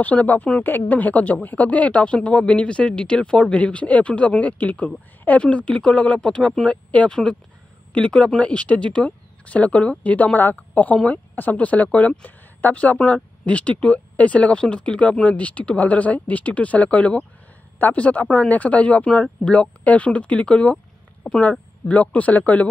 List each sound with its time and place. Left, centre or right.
0.0 s speech: centre